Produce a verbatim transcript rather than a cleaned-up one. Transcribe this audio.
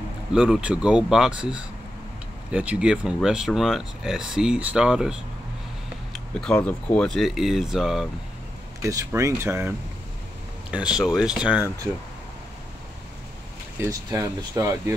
Little to-go boxes that you get from restaurants as seed starters, because of course it is, um, it's springtime, and so it's time to it's time to start dealing.